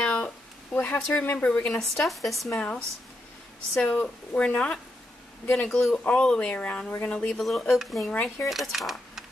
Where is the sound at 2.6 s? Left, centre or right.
Centre.